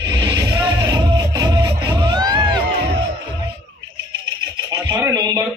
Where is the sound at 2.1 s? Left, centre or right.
Right.